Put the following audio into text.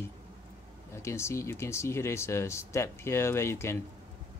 You can see here there's a step here where you can.